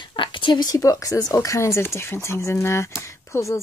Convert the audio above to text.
Activity books, there's all kinds of different things in there. Puzzles.